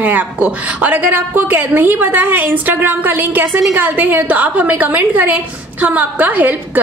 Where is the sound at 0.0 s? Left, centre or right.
Centre.